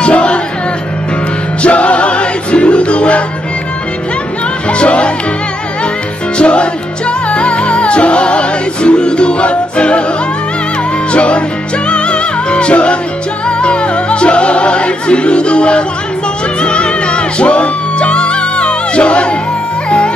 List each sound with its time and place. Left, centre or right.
0.0 s music: left
1.6 s music: left
4.6 s speech: left
6.3 s music: left
11.1 s music: left